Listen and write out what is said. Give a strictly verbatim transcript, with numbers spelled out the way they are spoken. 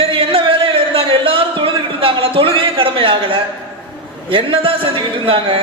சரி, என்ன வேலையில இருந்தாங்க? எல்லாரும் தொழுதுகிட்டு இருந்தாங்களா? தொழுகையே கடமையாகல. என்னதான் செஞ்சுக்கிட்டு இருந்தாங்க?